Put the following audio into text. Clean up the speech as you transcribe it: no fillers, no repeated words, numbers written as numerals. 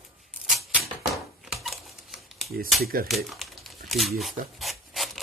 ये स्टिकर है TVS का।